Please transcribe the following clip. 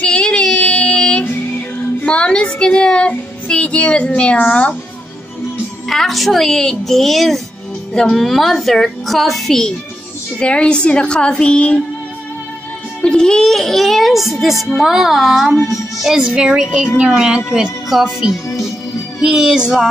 Kitty, Mom is gonna feed you with milk. Actually, I gave the mother coffee. There you see the coffee. But this mom is very ignorant with coffee. He is